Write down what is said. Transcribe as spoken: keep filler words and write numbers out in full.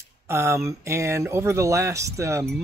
Um, and over the last uh,